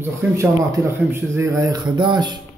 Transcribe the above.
זוכרים שאמרתי לכם שזה ייראה חדש?